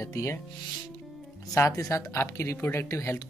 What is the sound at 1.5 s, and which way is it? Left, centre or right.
Speech, left.